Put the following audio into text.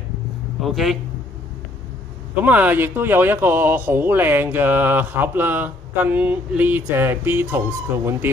OK，咁啊，亦都有一個好靚嘅盒啦，跟呢隻 Beatles 嘅腕錶。